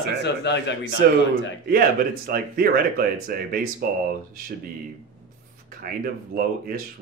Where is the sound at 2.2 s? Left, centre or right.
Right.